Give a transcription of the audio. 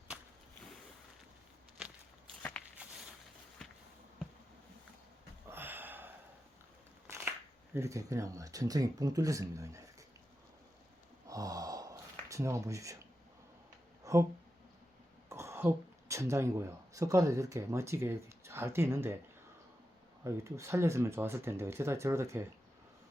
이렇게 그냥 뭐 천장이 뿡 뚫렸습니다. 그냥 이렇게. 아, 천장 한번 보십시오. 흙 천장이고요. 석가도 이렇게 멋지게 이렇게 잘 되어 있는데, 아, 이거 좀 살렸으면 좋았을 텐데 어쩌다 저렇게.